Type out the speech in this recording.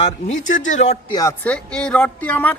আর নিচের যে রডটি আছে এই রডটি আমার